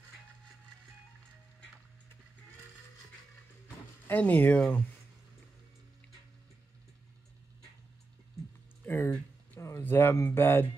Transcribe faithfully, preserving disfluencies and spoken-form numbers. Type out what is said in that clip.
Anywho, er, I was having bad